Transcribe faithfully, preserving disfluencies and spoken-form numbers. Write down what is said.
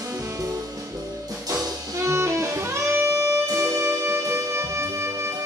(no speech)